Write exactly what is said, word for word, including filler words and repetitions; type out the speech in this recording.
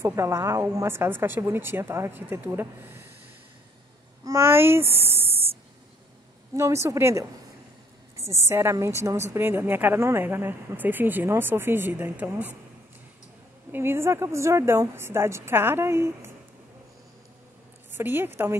For pra lá, algumas casas que eu achei bonitinha, tá? A arquitetura. Mas não me surpreendeu. Sinceramente, não me surpreendeu. A minha cara não nega, né? Não sei fingir, não sou fingida. Então, bem-vindos a Campos do Jordão, cidade cara e fria, que tá.